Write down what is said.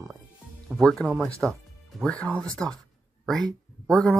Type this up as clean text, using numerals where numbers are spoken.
Working on my stuff. Working on all the stuff, right? Working on.